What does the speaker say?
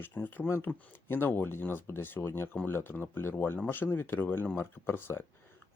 Інструменту. І на огляді у нас буде сьогодні акумуляторна полірувальна машина від торгівельної марки Parkside.